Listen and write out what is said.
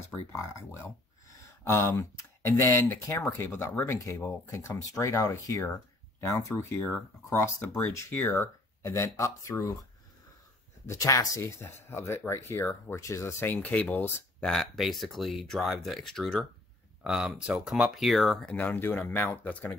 Raspberry Pi, I will. And then the camera cable, that ribbon cable, can come straight out of here, down through here, across the bridge here, and then up through the chassis of it right here, which is the same cables that basically drive the extruder. So come up here, and then I'm doing a mount that's going to